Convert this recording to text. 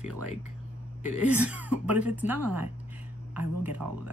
Feel like it is, but if it's not, I will get all of them.